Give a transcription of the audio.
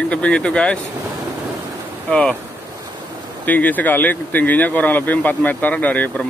Tebing itu guys. Oh, tinggi sekali, tingginya kurang lebih 4 meter dari permukaan.